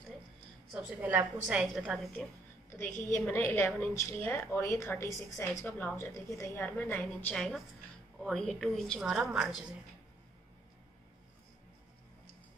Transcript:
सबसे पहले आपको साइज़ बता देती हूँ। तो देखिए ये मैंने 11 इंच लिया है और ये 36 साइज़ का ब्लाउज है। देखिए तैयार में 9 इंच आएगा और ये 2 इंच हमारा मार्जिन है।